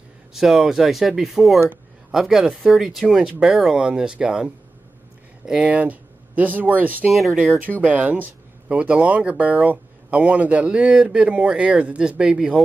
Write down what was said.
So as I said before, I've got a 32-inch barrel on this gun, and this is where the standard air tube ends. But with the longer barrel, I wanted that little bit of more air that this baby holds.